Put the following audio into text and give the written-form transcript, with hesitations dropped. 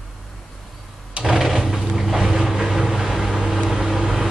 (no speech)